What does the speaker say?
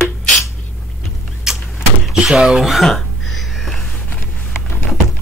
So,